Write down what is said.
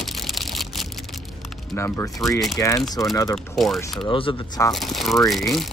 Number 3 again, so another Porsche. So those are the top 3.